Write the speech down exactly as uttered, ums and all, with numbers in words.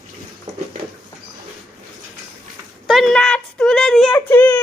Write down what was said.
তোর নাচ তুলে দিয়েছি।